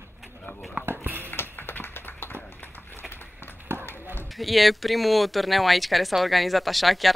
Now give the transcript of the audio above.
E primul turneu aici care s-a organizat așa, chiar.